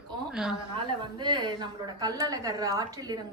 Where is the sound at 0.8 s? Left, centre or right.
Centre.